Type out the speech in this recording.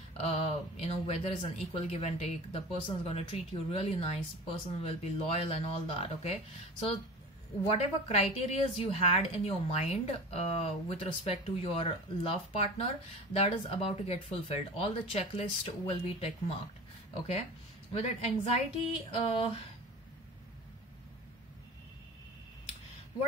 Where there is an equal give and take, the person is going to treat you really nice, the person will be loyal and all that, okay? So whatever criteria you had in your mind with respect to your love partner, that is about to get fulfilled. All the checklist will be tick marked, okay? With that anxiety, what